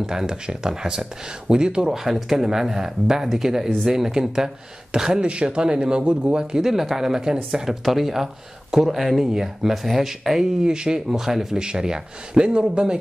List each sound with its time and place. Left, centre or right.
0.0 s speech: centre
1.9 s speech: centre
5.2 s speech: right
5.6 s speech: right
6.6 s speech: centre
7.6 s speech: centre
9.2 s speech: centre
10.6 s speech: right
11.1 s speech: centre
11.5 s speech: right